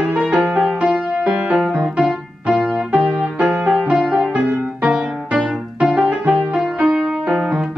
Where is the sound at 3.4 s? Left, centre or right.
Centre.